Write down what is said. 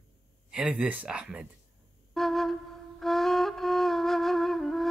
Hear this, Ahmed.